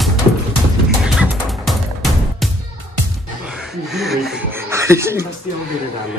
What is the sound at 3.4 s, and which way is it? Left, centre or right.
Speech, centre.